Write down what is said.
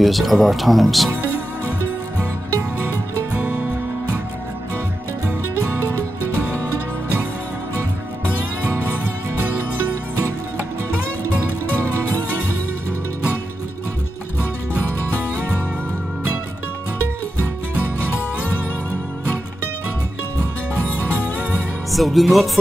Of our times. So do not